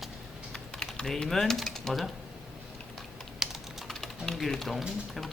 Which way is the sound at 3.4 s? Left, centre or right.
Centre.